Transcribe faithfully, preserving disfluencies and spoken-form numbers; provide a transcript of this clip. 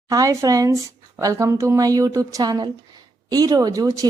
Hi friends, welcome to my YouTube channel. ఈరోజు.